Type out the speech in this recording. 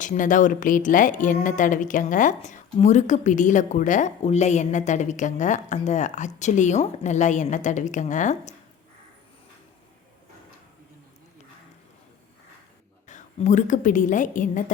சின்னதாக ஒரு பிளேட்டில் எண்ணெய் தடவிக்கங்க. முறுக்கு பிடியில் கூட உள்ள எண்ணெய் தடவிக்கங்க. அந்த அச்சுலேயும் நல்லா எண்ணெய் தடவிக்கங்க. முறுக்கு பிடியில் எண்ணெய்.